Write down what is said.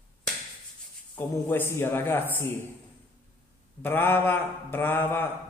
Comunque sia, ragazzi, brava, brava,